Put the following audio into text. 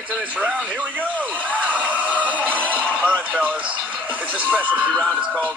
To this round, here we go. All right, fellas, it's a specialty round. It's called